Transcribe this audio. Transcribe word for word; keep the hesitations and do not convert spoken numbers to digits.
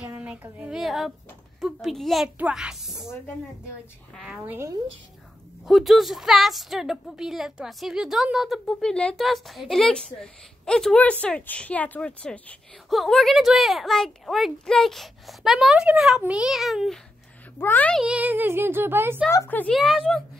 Gonna make a video. We are pupiletras. We're gonna do a challenge. Who does faster the pupiletras? If you don't know the pupiletras, it looks it's word search. Yeah, it's word search. We're gonna do it like we're like my mom's gonna help me and Brian is gonna do it by himself because he has one.